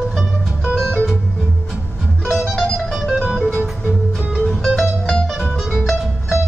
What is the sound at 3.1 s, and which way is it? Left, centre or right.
Music, right.